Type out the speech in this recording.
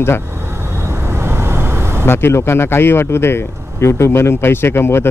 जा. बाकी लोकांना काही वाटू दे, यूट्यूबमधून पैसे कमवत.